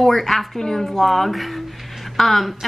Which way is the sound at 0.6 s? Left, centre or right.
Centre.